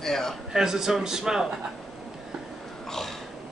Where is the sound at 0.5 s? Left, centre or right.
Centre.